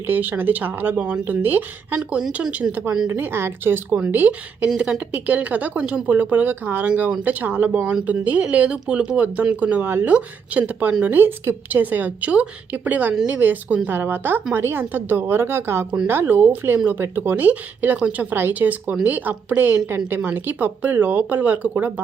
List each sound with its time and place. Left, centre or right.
0.1 s speech: right
3.1 s a woman's voice: right
17.3 s speech: right